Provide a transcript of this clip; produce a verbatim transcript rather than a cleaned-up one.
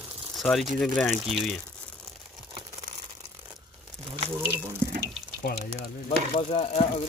सारी चीज़ें ग्राइंड की हुई हैं। बस बस।